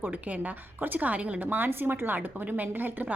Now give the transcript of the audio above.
കൊടുക്കേണ്ട കുറച്ച് കാര്യങ്ങളുണ്ട്. മാനസികമായിട്ടുള്ള അടുപ്പം, ഒരു മെന്റൽ ഹെൽത്തിന്.